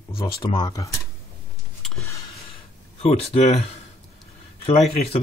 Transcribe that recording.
Vast te maken. Goed, de gelijkrichter.